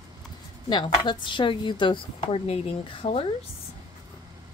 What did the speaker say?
Now, let's show you those coordinating colors.